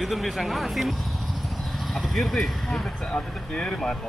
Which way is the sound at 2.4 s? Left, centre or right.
Centre.